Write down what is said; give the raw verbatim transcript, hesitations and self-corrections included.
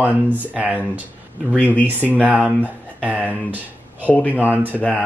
Ones and releasing them and holding on to them.